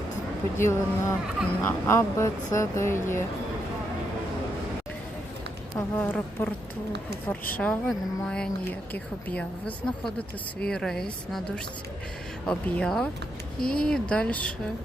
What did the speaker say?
Тут поділено на А, Б, С, Д, Е. В аеропорту Варшави немає ніяких об'яв. Ви знаходите свій рейс на дошці об'яв і далі.